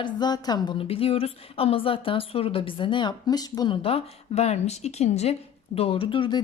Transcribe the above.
Zaten bunu biliyoruz ama zaten soruda bize ne yapmış? Bunu da vermiş. İkinci doğrudur.